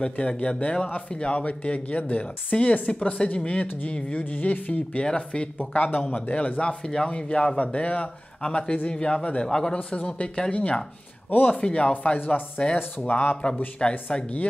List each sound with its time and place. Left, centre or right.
0.0 s speech: left
5.0 s speech: left
5.7 s speech: left
6.6 s speech: centre
9.9 s speech: left
11.6 s speech: left
11.9 s speech: left